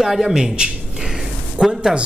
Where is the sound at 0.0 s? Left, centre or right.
Centre.